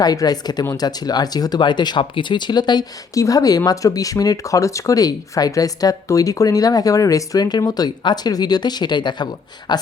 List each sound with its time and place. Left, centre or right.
0.0 s speech: left
3.2 s speech: left